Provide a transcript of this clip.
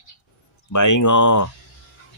ใบงอ